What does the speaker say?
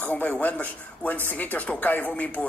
Corram bem o ano, mas o ano seguinte eu estou cá e vou-me impor.